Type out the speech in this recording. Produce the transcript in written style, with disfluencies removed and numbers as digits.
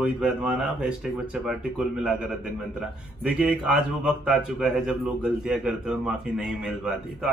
Rohit वैदवाना, hashtag बच्चा party, कुल मिलाकर अध्ययन मंत्रा। देखिए, एक आज वो वक्त आ चुका है जब लोग गलतियां करते हैं और माफी नहीं मिल पाती। तो।